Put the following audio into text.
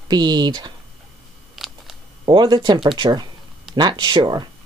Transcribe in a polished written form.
Speed or the temperature. Not sure.